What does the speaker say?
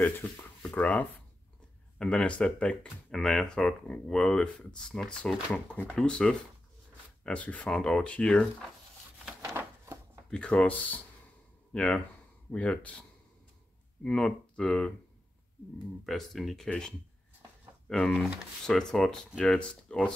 I took the graph and then I stepped back and I thought, well, if it's not so conclusive as we found out here, because yeah, we had not the best indication. So I thought, yeah, it's also